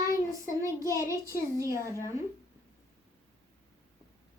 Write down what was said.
Aynısını geri çiziyorum.